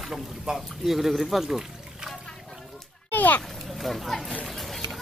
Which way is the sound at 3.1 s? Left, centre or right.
Left.